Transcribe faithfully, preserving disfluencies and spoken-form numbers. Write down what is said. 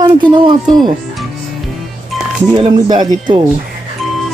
Paano ginawa to? Hindi alam ni Daddy to.